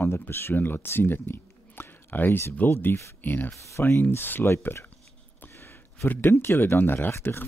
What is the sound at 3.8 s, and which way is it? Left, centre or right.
Speech, left.